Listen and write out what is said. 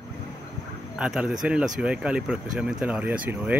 Atardecer en la ciudad de Cali, pero especialmente en la barriada de Siloé.